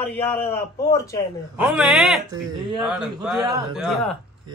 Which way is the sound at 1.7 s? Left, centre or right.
Centre.